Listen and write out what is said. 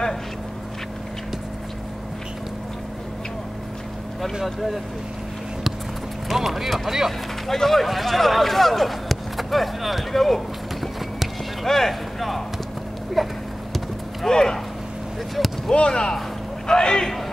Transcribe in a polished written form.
Dammi la 3. Vamos, arriba, arriba. Vai, vai, certo. Buona. Buona. Ahí.